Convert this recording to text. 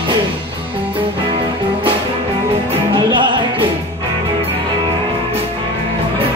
I like it.